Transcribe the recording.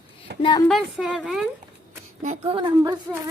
Number 7 দেখো, number 7।